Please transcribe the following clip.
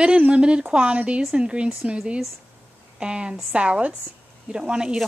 Good in limited quantities in green smoothies and salads. You don't want to eat a